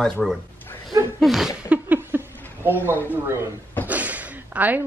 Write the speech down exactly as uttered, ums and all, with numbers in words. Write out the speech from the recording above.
Night's ruined. Whole night ruined. I